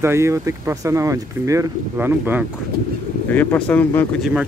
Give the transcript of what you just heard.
Daí eu vou ter que passar na onde? Primeiro, lá no banco. Eu ia passar no banco de